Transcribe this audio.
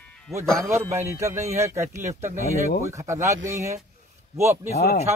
वो जानवर man eater नहीं है, कैटल लिफ्टर नहीं है, कोई खतरनाक नहीं है। वो अपनी सुरक्षा।